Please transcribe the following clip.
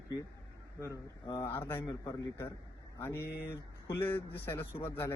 अर्धा ml per litre आणि फुले दिसायला सुरुवात झाल्या.